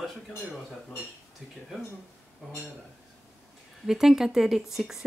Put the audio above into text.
Annars så kan det ju vara så att man tycker, vad har jag där? Vi tänker att det är ditt succé.